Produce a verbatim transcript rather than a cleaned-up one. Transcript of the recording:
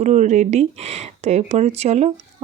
পুরো রেডি। তো এরপরে চলো।